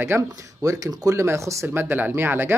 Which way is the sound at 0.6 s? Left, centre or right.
Right.